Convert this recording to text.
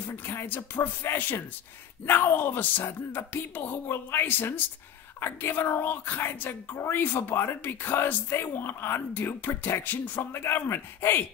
Different kinds of professions. Now, all of a sudden, the people who were licensed are giving her all kinds of grief about it because they want undue protection from the government. Hey,